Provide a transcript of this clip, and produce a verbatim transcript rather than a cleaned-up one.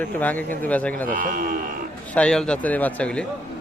একটু ভাঙে কিন্তু বেচা কিনা দর্শক, শাহিওয়াল জাতের এই বাচ্চাগুলি।